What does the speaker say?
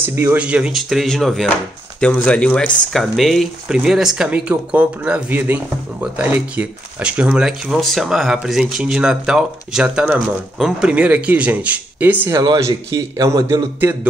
Recebi hoje, dia 23 de novembro. Temos ali um XKMei, primeiro XKMei que eu compro na vida, hein? Vamos botar ele aqui. Acho que os moleques vão se amarrar. Presentinho de Natal já tá na mão. Vamos primeiro aqui, gente. Esse relógio aqui é o modelo T2.